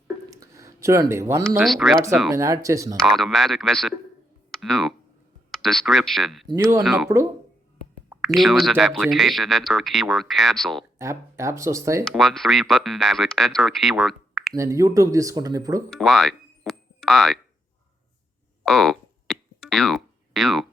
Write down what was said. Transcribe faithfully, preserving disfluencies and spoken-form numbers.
చూడండి, one WhatsApp Descript new. నేను add చేసినాను. Automatic message. New. Description. New అన్నప్పుడు new Choose an application. Enter keyword cancel. App apps వస్తాయి. One three button navig. Enter keyword. నేను YouTube తీసుకుంటాను ఇప్పుడు. Y I O U U.